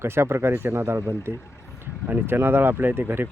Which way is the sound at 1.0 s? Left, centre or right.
Left.